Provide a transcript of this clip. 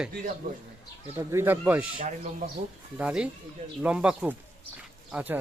দুই দাঁত বয়স ভাই। এটা দুই দাঁত বয়স। দাড়ি লম্বা খুব। দাড়ি লম্বা খুব। আচ্ছা।